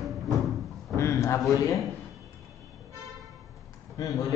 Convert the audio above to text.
आप बोलिए। बोलिए।